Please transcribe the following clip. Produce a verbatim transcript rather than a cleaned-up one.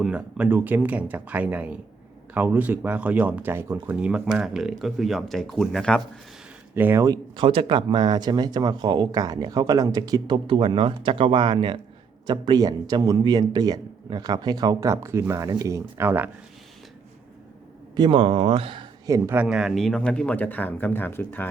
อ่ะมันดูเข้มแข็งจากภายใน เขารู้สึกว่าเขายอมใจคนคนนี้มาก ๆ เลย ก็คือยอมใจคุณนะครับ แล้วเขาจะกลับมาใช่ไหมจะมาขอโอกาสเนี่ยเขากำลังจะคิดทบทวนเนาะจักรวาลเนี่ยจะเปลี่ยนจะหมุนเวียนเปลี่ยนนะครับ ให้เขากลับคืนมานั่นเองเอาล่ะ พี่หมอเห็นพลังงานนี้เนาะงั้นพี่หมอจะถามคำถามสุดท้าย